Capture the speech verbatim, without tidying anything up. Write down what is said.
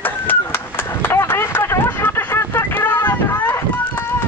To bliskość ośmiu tysięcy kilometrów.